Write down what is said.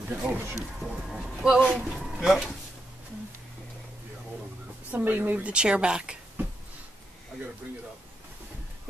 Oh, shoot. Hold on. Whoa. Yep. Yeah, hold on a minute. Somebody moved the chair back. I gotta bring it up.